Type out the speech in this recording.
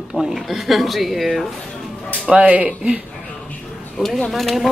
Point. She is. Like, oh, they got my name.